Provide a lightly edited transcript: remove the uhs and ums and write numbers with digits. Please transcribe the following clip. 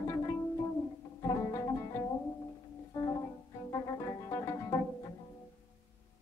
(no speech)